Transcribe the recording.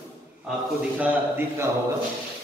आपको दिख रहा होगा।